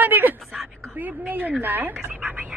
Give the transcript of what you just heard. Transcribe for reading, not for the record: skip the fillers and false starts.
Sabi ko, Babe, ngayon na? Kasi mamaya.